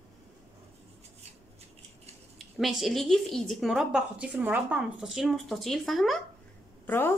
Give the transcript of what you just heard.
ماشي، اللي يجي في إيدك مربع حطيه في المربع، مستطيل مستطيل، فاهمه؟ برافو.